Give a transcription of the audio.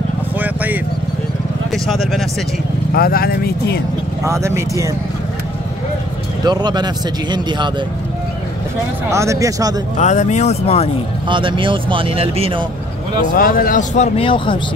أخوي طيب، ليش هذا البنفسجي؟ هذا على 200. هذا 200. دره بنفسجي هندي هذا. هذا بيش هذا؟ هذا 180. هذا 180 البينو. وهذا الأصفر 150.